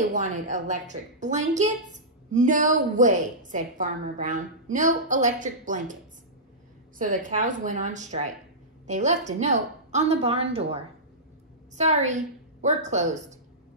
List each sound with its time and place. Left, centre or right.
0.0 s a woman's voice: right
7.0 s a woman's voice: right